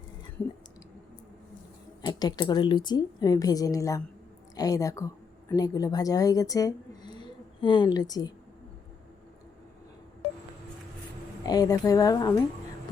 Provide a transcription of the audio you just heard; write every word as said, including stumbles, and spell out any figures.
একটা একটা করে লুচি আমি ভেজে নিলাম। এই দেখো অনেকগুলো ভাজা হয়ে গেছে। হ্যাঁ লুচি। এই দেখো এবার আমি।